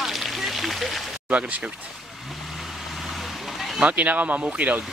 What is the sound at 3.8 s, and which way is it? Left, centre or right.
Speech, right.